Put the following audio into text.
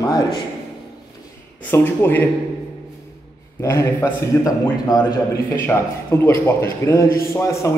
Armários são de correr, né? Facilita muito na hora de abrir e fechar. São duas portas grandes, só essa